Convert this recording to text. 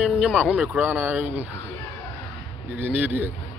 Nye ma home koraa na bibini deɛ.